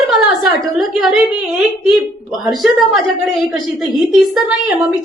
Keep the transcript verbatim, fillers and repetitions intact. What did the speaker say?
मला असं आठवलं की अरे, मी एक ती हर्षदा माझ्याकडे एक अशी, तर ही तीच तर नाहीये. मग मी.